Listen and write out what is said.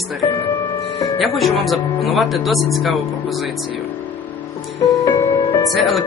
Рівне. Я хочу вам запропонувати досить цікаву пропозицію. Це